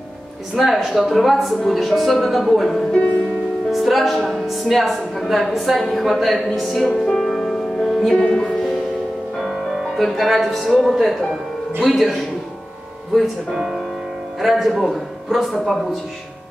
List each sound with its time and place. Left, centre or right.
0.6 s speech: centre
7.1 s music: centre
9.4 s a man's voice: centre